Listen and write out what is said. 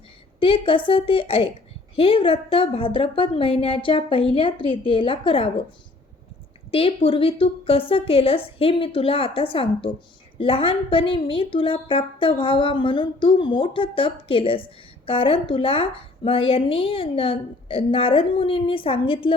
ते कसं ते ऐक. हे व्रत भाद्रपद महिन्याच्या पहिल्या तृतीयेला करावं. ते पूर्वी तू कसं केलंस हे मी तुला आता सांगतो. लहानपणी मी तुला प्राप्त व्हावा म्हणून तू मोठं तप केलंस, कारण तुला यांनी नारद मुनींनी सांगितलं.